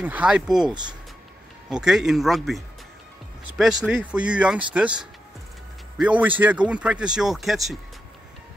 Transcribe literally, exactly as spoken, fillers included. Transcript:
High balls, okay, in rugby, especially for you youngsters. We always hear, go and practice your catching.